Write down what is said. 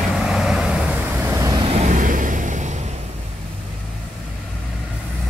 (no speech)